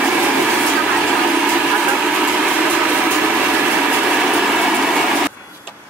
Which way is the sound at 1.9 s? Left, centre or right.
Centre.